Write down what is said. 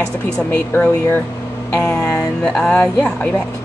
Masterpiece I made earlier, and yeah, I'll be back.